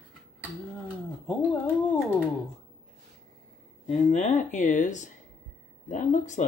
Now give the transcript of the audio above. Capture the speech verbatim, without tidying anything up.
Uh, oh, oh. And that is, that looks like.